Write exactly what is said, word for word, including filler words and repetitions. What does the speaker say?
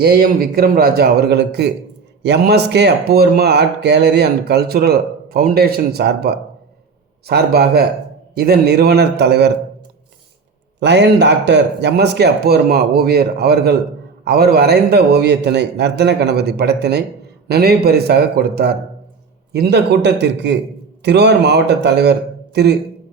AM Vikram ராஜா அவர்களுக்கு M S K Appuvarma Art Gallery and Cultural Foundation சார்பா சார்பாக இதன் நிறுவனர் தலைவர் line doctor MSK Appuvarma ஓவியர் அவர்கள் அவர் வரைந்த ஓவியத்தினை, நர்த்தன கணபதி படத்தினை நினைவு பரிசாக கொடுத்தார். இந்த கூட்டத்திற்கு திருவாரூர் மாவட்ட தலைவர் திரு.